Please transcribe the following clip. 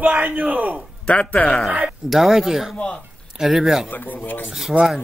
Баню! Тата! Давайте, ребят, с вами.